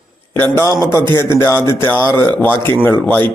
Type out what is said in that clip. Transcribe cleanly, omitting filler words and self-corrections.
രണ്ടാമത്തെ അധ്യായത്തിന്റെ ആദ്യത്തെ 6 വാക്യങ്ങൾ വായിക്കും.